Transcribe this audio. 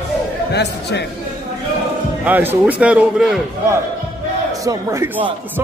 That's the champ. All right, so what's that over there? What? Something right? What?